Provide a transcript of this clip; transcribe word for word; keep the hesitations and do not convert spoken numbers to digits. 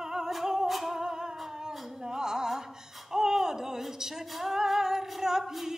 Novella, o dolce terra.